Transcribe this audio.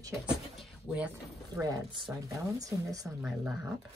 With threads. So I'm balancing this on my lap.